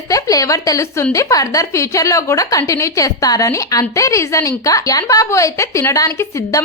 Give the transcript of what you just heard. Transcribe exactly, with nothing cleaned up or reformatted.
Flavour తెలుస్తుంది, further future లో కూడా కంటిన్యూ చేస్తారని. అంతే రీజన్. ఇంకా యాన్ బాబు అయితే తినడానికి సిద్ధం.